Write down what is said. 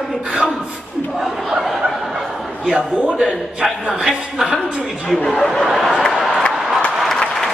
Einen Krampf. Ja, wo denn? Ja, in der rechten Hand, du Idiot.